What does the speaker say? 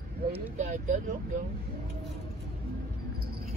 Rồi trời chế nước vô.